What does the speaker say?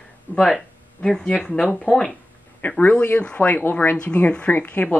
But there's just no point. It really is quite over-engineered for a cable.